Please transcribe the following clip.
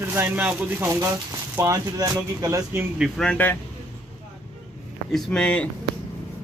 Design मैं आपको दिखाऊंगा। 5 डिज़ाइनों की colour scheme different है इसमें।